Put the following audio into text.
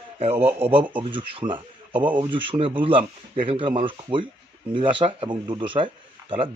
অভাব অভিযোগ শোনা। অভাব অভিযোগ শুনে বুঝলাম যে এখানকার মানুষ খুবই নিরাশা এবং দুর্দশায় তারা।